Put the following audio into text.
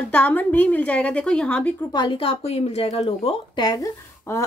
दामन भी मिल जाएगा। देखो यहाँ भी कृपाली का आपको ये मिल जाएगा लोगो टैग।